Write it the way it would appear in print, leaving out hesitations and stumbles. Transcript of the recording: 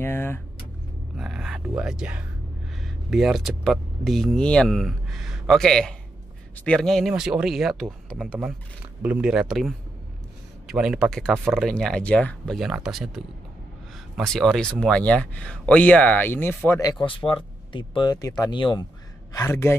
Nah, dua aja biar cepat dingin. Oke, setirnya ini masih ori ya tuh teman-teman, belum di retrim. Cuman ini pakai covernya aja, bagian atasnya tuh masih ori semuanya. Oh iya, ini Ford EcoSport tipe titanium. Harganya